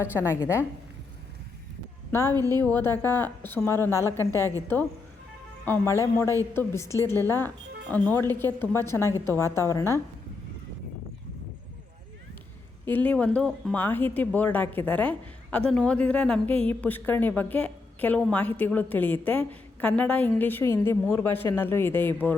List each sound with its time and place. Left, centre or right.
0.0 s speech: centre
2.3 s a woman's voice: centre
2.6 s speech: centre
5.6 s speech: centre
12.8 s speech: centre